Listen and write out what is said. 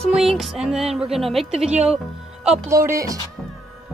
Some links, and then we're gonna make the video, upload it.